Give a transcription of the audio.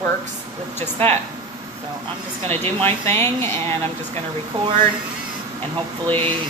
Works with just that. So I'm just going to do my thing and I'm just going to record, and hopefully